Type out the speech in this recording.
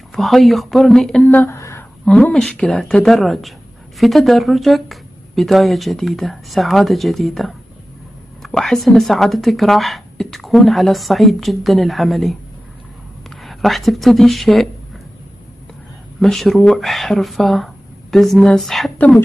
فهاي يخبرني إنه مو مشكلة، تدرج في تدرجك بداية جديدة، سعادة جديدة. وأحس إن سعادتك راح تكون على الصعيد جدا العملي، راح تبتدي شيء، مشروع، حرفة، business، حتى.